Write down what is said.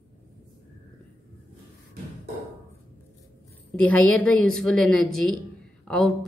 The higher the useful energy output.